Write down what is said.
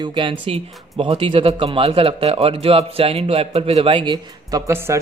You can see बहुत ही ज़्यादा कमाल का लगता है। और जो आप sign in to Apple पे दबाएंगे तो आपका सर्च।